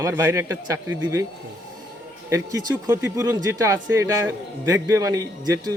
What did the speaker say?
আমার ভাইয়ের একটা চাকরি দিবে, এর কিছু ক্ষতিপূরণ যেটা আছে এটা দেখবে, মানে যেটু।